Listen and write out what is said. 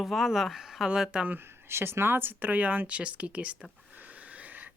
Але там 16 троянд чи скількись там.